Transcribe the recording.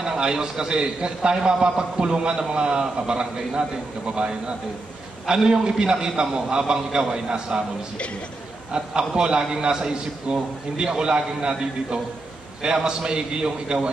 Ng ayos kasi tayo mapapagpulungan ng mga kabarangay natin, kababayan natin. Ano yung ipinakita mo habang ikaw ay nasa munisipyo? At ako po laging nasa isip ko, hindi ako laging nandito. Kaya mas maigi yung ikaw.